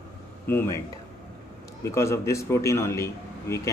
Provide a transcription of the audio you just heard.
movement. Because of this protein only, we can